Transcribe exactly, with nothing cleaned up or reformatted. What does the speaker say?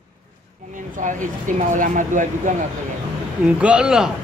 Ngomongin soal Ijtima Ulama dua juga nggak, Pak? Enggak lah.